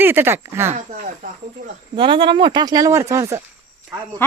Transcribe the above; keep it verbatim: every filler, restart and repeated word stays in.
इथं टाक. हा, जरा जरा मोठा असल्याला वरचं वरचं.